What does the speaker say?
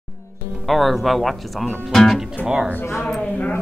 Alright, everybody, watch this. I'm gonna play the guitar.